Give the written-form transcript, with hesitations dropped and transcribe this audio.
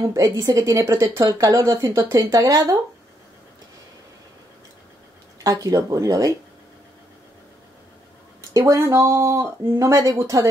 Dice que tiene protector calor 230 grados. Aquí lo pone, ¿lo veis? Y bueno, no me ha disgustado.